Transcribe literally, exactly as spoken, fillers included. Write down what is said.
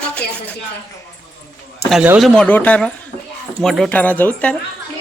તારે જવું છે મોઢો ઠારવા? મોઢો ઠારવા જવું જ તારે?